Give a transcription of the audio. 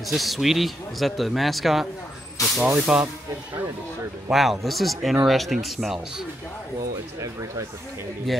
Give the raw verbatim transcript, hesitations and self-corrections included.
Is this Sweetie? Is that the mascot? This lollipop? It's kind of disturbing. Wow, this is interesting smells. Well, it's every type of candy. Yeah.